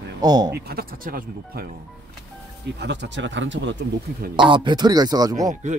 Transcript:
이 바닥 자체가 좀 높아요. 이 바닥 자체가 다른 차보다 좀 높은 편이에요. 아, 배터리가 있어가지고? 네, 그래서.